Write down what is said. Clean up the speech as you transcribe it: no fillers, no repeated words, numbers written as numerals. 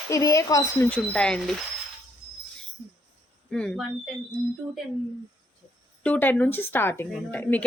ఇవి ఏ కాస్ట్ నుంచి ఉంటాయండి? 110, 210. 210 నుంచి స్టార్టింగ్ ఉంటాయి మీకు.